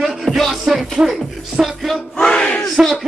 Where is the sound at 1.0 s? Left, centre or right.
Right.